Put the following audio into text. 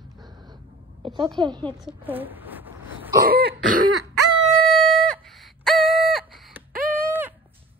It's okay, it's okay.